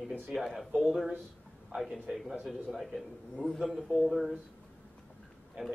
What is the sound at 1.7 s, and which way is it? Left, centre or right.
Speech, right.